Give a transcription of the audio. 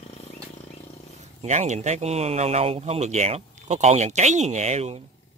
Gắn nhìn thấy cũng nâu nâu, không được vàng lắm. Có con vàng cháy như nghệ luôn.